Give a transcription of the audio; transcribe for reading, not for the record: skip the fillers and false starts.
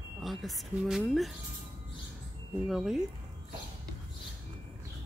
August Moon Lily.